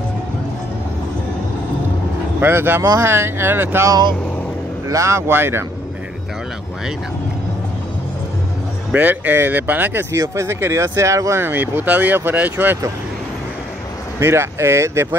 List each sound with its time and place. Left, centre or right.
2.4 s speech: right
4.8 s speech: right
8.9 s speech: right
10.1 s speech: right
11.4 s speech: right
14.2 s speech: right